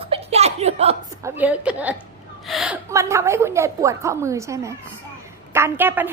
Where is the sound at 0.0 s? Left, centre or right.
Right.